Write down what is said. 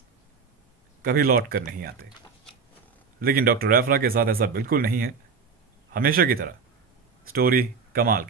कभी लौट कर नहीं आते। लेकिन डॉक्टर एफ्रा के साथ ऐसा बिल्कुल नहीं है। हमेशा की तरह स्टोरी कमाल।